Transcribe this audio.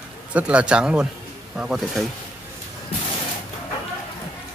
Rất là trắng luôn, các bác có thể thấy.